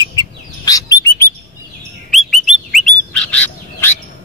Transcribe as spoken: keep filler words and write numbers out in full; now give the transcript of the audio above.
(no speech)